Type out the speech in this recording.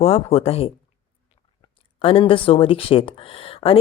आपोआप होत आहे. आनंद सोमदीक्षेत.